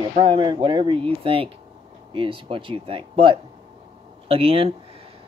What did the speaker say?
Primary, whatever you think is what you think. But, again,